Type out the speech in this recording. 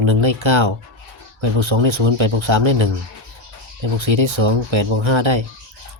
1ได้9 8บวก2ได้0 8บวก3ได้1 8บวก4ได้2 8บวก5ได้